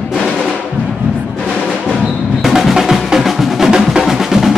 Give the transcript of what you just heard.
(no speech)